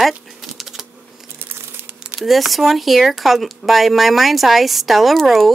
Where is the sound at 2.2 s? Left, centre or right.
Centre.